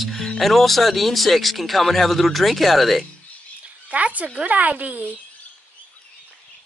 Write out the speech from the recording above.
And also the insects can come and have a little drink out of there. That's a good idea.